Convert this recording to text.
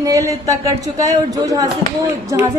nail इतना cut चुका है और जो जहाँ से